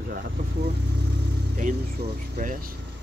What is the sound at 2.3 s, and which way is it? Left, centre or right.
Speech, right.